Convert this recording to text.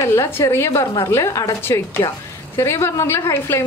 അല്ല, ചെറിയ ബർണറിൽ അടച്ചു വെക്കുക. ചെറിയ ബർണറിൽ ഹൈ ഫ്ലെയിം.